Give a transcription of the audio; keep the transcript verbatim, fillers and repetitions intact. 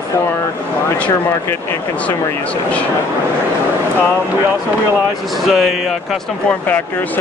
For mature market and consumer usage. Um, we also realize this is a uh, custom form factor, so